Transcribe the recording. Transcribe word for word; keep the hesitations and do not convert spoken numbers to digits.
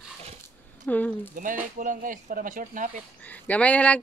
Hmm. Gamay na kulang guys para ma-short na hapit. Gamay na lang.